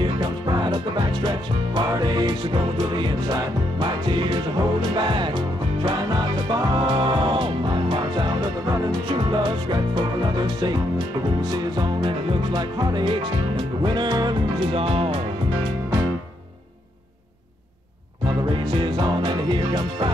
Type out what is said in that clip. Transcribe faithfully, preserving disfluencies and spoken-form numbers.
Here comes pride up the backstretch. Heartaches are going to the inside. My tears are holding back. Try not to fall. My heart's out of the running. True love scratch for another's sake. The race is on and it looks like heartaches, and the winner loses all. Now the race is on and here comes pride.